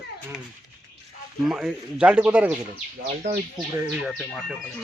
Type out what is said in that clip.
হুম। এই জালটি কোথায় রেখেছিলেন? জালটা ওই পুকুরে, এই আছে মাঠে ওখানে।